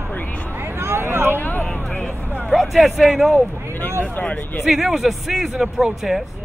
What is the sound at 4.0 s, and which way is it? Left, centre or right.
Speech, left.